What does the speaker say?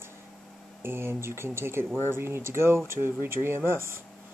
And you can take it wherever you need to go to read your EMF.